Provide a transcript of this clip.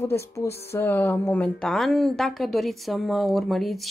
Avut de spus momentan. Dacă doriți să mă urmăriți.